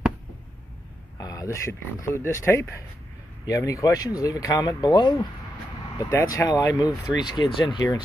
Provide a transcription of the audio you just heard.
This should conclude this tape. If you have any questions, leave a comment below. But that's how I moved 3 skids in here and